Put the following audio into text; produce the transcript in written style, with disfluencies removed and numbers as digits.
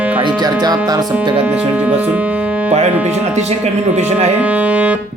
काळी चारच्या तार सप्तकातल्या षडजपासून पाया नोटेशन अतिशय कमी नोटेशन आहे.